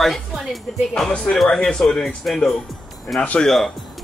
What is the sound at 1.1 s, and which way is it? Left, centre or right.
A man's voice, left.